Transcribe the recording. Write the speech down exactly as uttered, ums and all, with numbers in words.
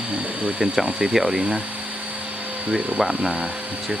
Tôi trân trọng giới thiệu đến quý vị các bạn là chiếc.